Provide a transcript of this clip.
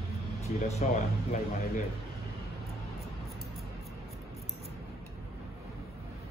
ทีละช่อนะไล่มาเรื่อยๆ